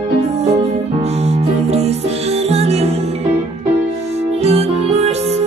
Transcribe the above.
우리 사랑은 눈물.